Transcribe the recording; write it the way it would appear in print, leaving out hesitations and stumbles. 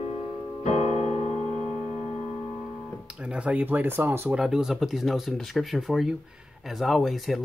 And that's how you play the song. So what I do is I put these notes in the description for you. As always, hit